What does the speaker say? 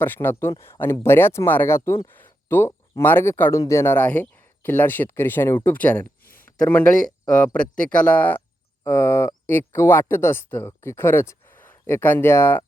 प्रश्नातून आणि बऱ्याच मार्गातून तो मार्ग काढून देणार आहे खिल्लार शेतकरी शान यूट्यूब चॅनल. तर मंडळी, प्रत्येकाला एक वाटत असतं की खरंच एखाद्या.